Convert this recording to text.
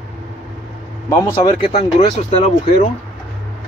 Vamos a ver qué tan grueso está el agujero.